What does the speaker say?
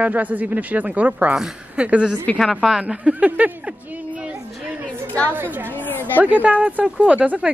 On dresses even if she doesn't go to prom, because it'd just be kind of fun. Juniors, juniors. It's also juniors. Look at that, that's so cool. It does look like